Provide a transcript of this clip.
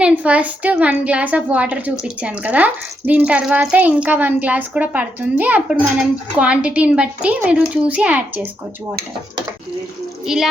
నేను first 1 glass of water చూపించాను కదా, దీని తర్వాత ఇంకా 1 గ్లాస్ కూడా పడుతుంది. అప్పుడు మనం క్వాంటిటీని బట్టి మీరు చూసి యాడ్ చేసుకోవచ్చు వాటర్. ఇలా.